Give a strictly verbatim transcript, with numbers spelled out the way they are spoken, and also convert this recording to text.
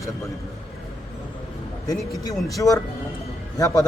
बघितलं, त्यांनी किती उंचीवर ह्या पदा.